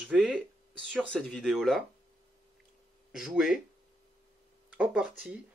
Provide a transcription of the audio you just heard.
Je vais, sur cette vidéo-là, jouer en partie.